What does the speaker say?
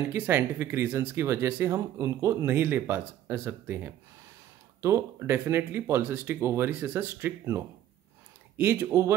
कि scientific reasons की वजह से हम उनको नहीं ले पा सकते हैं। तो definitely polycystic ovaries is a strict no. Age over